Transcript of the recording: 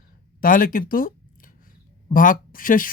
তাহলে কিন্তু ভাগশেষ।